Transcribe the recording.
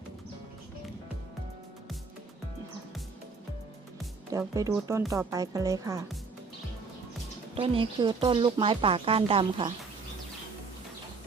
เดี๋ยวไปดูต้นต่อไปกันเลยค่ะ ต้นนี้คือต้นลูกไม้ป่าก้านดำค่ะ